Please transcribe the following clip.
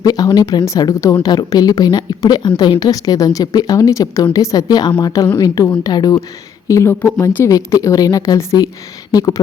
అవని friends అడుగుతూ ఉంటారు. పెళ్లి పైన ఇప్పుడే అంత ఇంట్రెస్ట్ లేదని చెప్పి అవని చెప్తూ ఉంటే సత్య ఆ మాటలను వింటూ ఉంటాడు. ఈలోపు మంచి వ్యక్తి ఎవరైనా కలిసి నీకు.